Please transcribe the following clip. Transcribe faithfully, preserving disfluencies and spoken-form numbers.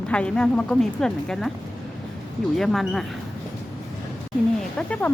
ไทยแม่มันก็มีเพื่อนเหมือนกันนะ อยู่เยอรมันอะ ที่นี่ก็จะประ